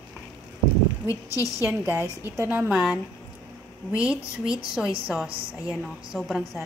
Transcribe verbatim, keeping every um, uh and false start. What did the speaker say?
With cheese yan guys. Ito naman, with sweet soy sauce. Ayan o, sobrang sarap.